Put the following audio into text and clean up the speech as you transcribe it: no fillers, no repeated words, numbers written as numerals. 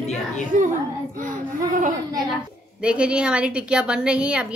देखिए जी हमारी टिक्कियाँ बन रही हैं। अब।